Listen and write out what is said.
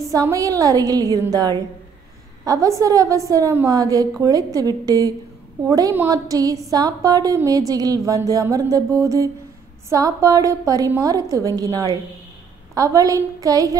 சமையல் அறையில் இருந்தாள். அவசர அவசரமாக குளித்துவிட்டு உடை மாற்றி சாப்பாடு மேஜையில் வந்து அமர்ந்தபோது சாப்பாடு பரிமாற துவங்கினாள். அவளின் கைகள்.